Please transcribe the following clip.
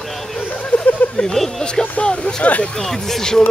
Non scappare, non scappare, perché ti stai.